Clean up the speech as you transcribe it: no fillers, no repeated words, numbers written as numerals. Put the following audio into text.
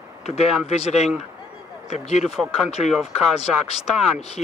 Today I'm visiting the beautiful country of Kazakhstan.